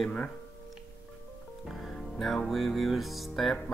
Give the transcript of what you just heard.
Now we will step.